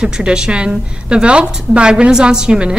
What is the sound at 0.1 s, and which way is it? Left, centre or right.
A woman's voice, centre.